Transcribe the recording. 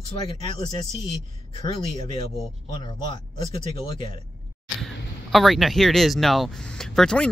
Volkswagen Atlas SE currently available on our lot. Let's go take a look at it. All right, now here it is. Now, for